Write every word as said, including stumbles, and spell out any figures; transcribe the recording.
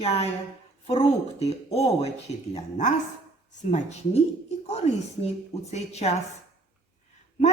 Фрукти, овочі для нас смачні і корисні у цей час.